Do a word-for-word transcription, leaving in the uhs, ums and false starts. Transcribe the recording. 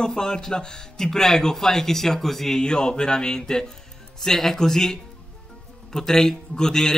Farcela. Ti prego, fai che sia così. Io veramente, se è così, potrei godere.